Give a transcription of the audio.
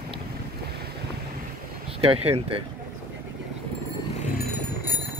Es que hay gente.